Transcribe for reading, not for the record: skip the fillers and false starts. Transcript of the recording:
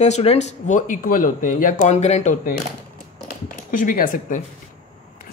हैं स्टूडेंट्स, वो इक्वल होते हैं या कॉन्ग्रेंट होते हैं, कुछ भी कह सकते हैं।